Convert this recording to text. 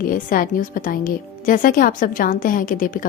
लिए sad news बताएंगे। जैसा कि आप सब जानते हैं कि दीपिका।